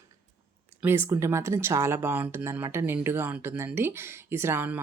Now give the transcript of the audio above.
వేసుకుంటే మాత్రం చాలా బాగుంటుందన్నమాట, నిండుగా ఉంటుందండి. ఈ శ్రావణ.